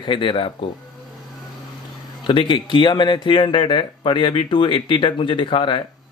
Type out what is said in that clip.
दिखाई दे रहा है आपको। तो देखिए किया मैंने 300 है, पर ये अभी 280 तक मुझे दिखा रहा है।